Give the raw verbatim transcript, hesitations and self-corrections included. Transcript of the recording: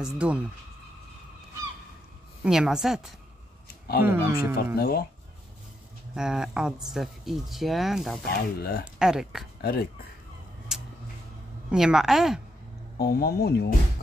Zdun. Nie ma Z. Ale nam się fartnęło. E, odzew idzie. Dobra. Ale. Eryk. Eryk. Nie ma E. O mamuniu.